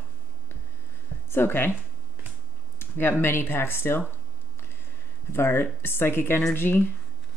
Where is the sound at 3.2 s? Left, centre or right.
Left.